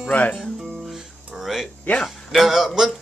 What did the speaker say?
Right. All right. Yeah. Now, one